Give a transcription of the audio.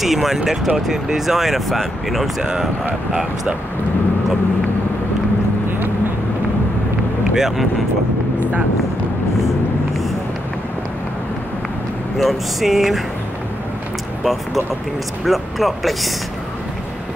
See, man, decked out in designer, fam. You know what I'm saying? Stop. Come. Yeah, Stop. You know what I'm saying? Buff got up in this block clock place.